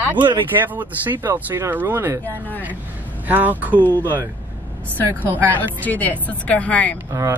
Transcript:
You got to be careful with the seatbelt so you don't ruin it. Yeah, I know. How cool though. So cool. All right, let's do this. Let's go home. All right.